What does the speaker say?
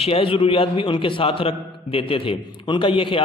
अशियाए ज़रूरियात भी उनके साथ रख देते थे। उनका ये ख्याल।